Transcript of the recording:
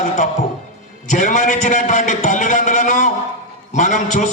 తప్పు. జన్మనిచ్చినటువంటి తల్లిదండ్రులను మనం.